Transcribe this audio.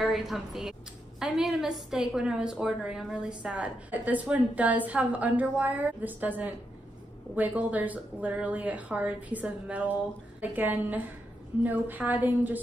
Very comfy. I made a mistake when I was ordering. I'm really sad. This one does have underwire. This doesn't wiggle. There's literally a hard piece of metal. Again, no padding, just